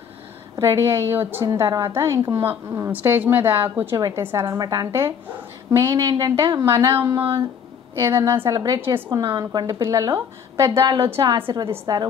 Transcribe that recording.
Ready అయ్యి వచ్చిన తర్వాత ఇంక స్టేజ్ మీద కూర్చోబెట్టేశారనమాట. అంటే మెయిన్ ఏంటంటే మనం ఏదన్నా సెలబ్రేట్ చేసుకున్నాం అనుకోండి, పిల్లలు పెద్దవాళ్ళు వచ్చి ఆశీర్వదిస్తారు.